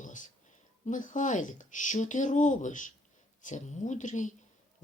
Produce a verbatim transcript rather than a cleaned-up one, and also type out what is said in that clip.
Михайлик, що ти робиш? Це мудрий.